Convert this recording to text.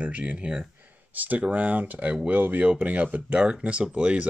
Energy in here. Stick around. I will be opening up a Darkness Ablaze.